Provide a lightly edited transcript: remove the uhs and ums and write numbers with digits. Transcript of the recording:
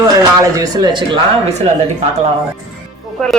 ஒரு 4-5 விசில் வச்சுக்கலாம். விசில் வந்துட்டு பார்க்கலாம். குக்கரில்.